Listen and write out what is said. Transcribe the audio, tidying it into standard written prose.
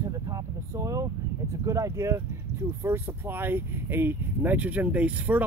To the top of the soil, it's a good idea to first apply a nitrogen-based fertilizer.